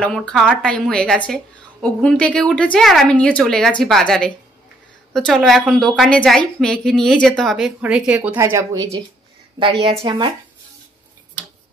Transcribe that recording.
ওর খাওয়ার টাইম হয়ে গেছে, ও ঘুম থেকে উঠেছে আর আমি নিয়ে চলে গেছি বাজারে। তো চলো এখন দোকানে যাই, মেয়েকে নিয়েই যেতে হবে, রেখে কোথায় যাবো। এই যে দাঁড়িয়ে আছে আমার।